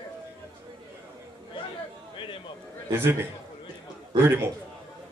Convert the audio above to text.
You see me? Ready more.